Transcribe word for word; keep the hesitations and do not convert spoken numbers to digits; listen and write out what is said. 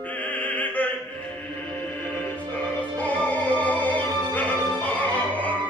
Wie